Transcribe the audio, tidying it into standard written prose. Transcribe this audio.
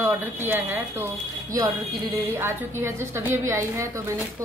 Order किया है तो ये ऑर्डर की डिलीवरी आ चुकी है, जस्ट अभी अभी आई है। तो मैंने इसको